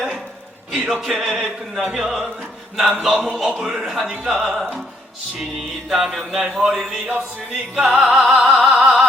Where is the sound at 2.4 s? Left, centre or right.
Centre.